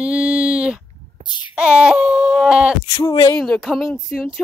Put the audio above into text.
Trailer coming soon to.